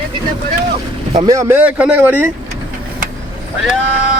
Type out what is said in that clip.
અમે કને વળી? અલ્યા.